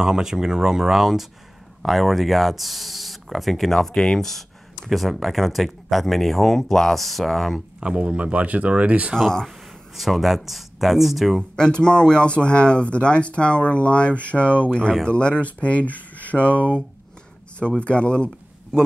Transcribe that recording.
How much I'm going to roam around. I already got, I think, enough games because I cannot take that many home. Plus, I'm over my budget already, so that's too. And tomorrow we also have the Dice Tower live show. We have the Letters Page show. So we've got a little